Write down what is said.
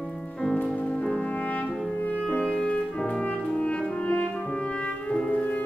(no speech)